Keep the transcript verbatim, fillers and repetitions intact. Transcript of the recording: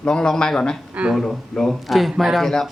ลองลองไมค์ก่อนไหมโลโลโล โอเคไมค์ดัง แล้ว